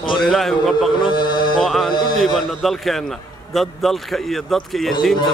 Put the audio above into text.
Oon Ilaahay uga baqno oo aan u dhiibanno dalkeenna dad dalka iyo dadka iyo diinta.